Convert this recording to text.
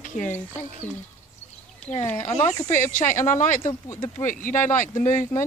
Thank you, thank you. Yeah, I like a bit of change, and I like the brick, you know, like the movement.